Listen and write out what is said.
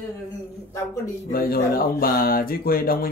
Đâu có đi được. Vậy rồi là ông bà dưới quê đông.